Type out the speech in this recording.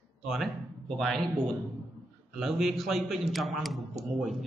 តោះណាប្រវែងនេះ4ឥឡូវវាខ្លីពេកខ្ញុំចង់បាន6។